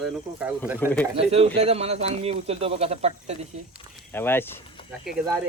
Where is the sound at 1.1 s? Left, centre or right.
Right.